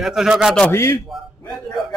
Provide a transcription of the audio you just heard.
Essa jogada horrível.